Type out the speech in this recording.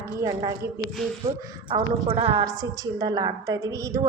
ಹಣ್ಣಾಗಿ ಬಿದ್ದಿದ್ವು. ಅವನು ಕೂಡ ಆರಿಸಿ ಚೀಲದಲ್ಲಿ ಹಾಕ್ತಾಯಿದ್ದೀವಿ. ಇದು.